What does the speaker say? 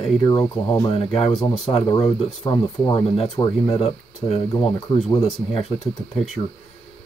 Adair, Oklahoma, and a guy was on the side of the road that's from the forum, and that's where he met up to go on the cruise with us, and he actually took the picture.